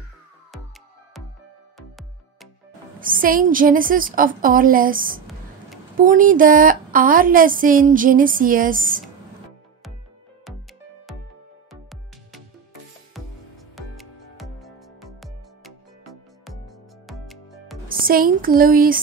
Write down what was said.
Saint Genesius of Arles, புனித ஆர்லஸின் ஜெனிசியஸ். Saint Louis.